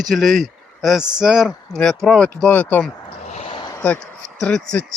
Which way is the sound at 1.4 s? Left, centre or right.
Centre.